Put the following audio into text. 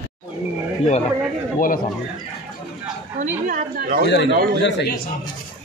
ये वाला, वो वाला सामने, इधर इधर इधर सही है।